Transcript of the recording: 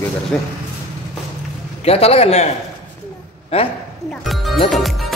क्या घर से? क्या चाला करना है? हैं? ना। ना चाला।